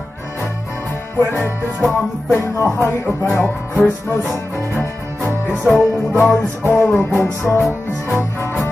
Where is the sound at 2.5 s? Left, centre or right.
Left.